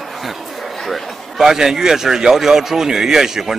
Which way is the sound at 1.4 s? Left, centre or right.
Centre.